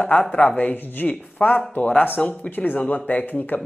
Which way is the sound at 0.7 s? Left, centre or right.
Left.